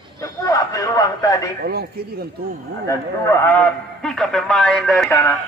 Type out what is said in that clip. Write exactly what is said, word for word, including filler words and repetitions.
Sebuah peluang tadi. Tolong kiri kan tubuh. Ada dua, tiga pemain dari sana.